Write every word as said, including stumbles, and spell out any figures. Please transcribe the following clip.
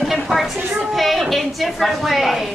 Can participate in different ways.